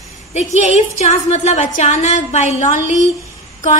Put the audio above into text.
देखिए, if chance मतलब अचानक, बाय लोनली।